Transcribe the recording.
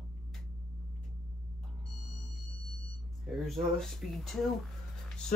There's a speed 2.